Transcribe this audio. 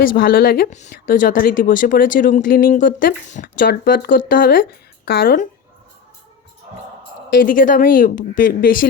বেশ ভালো লাগে। তো যথারীতি বসে পড়েছি রুম ক্লিনিং করতে, চটপট করতে হবে, কারণ এদিকে তো আমি বেশি।